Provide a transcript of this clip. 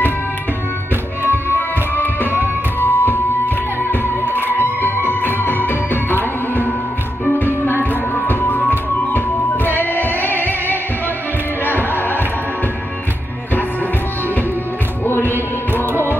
아야 우리 마라 내 거들라 가슴 시린 우리.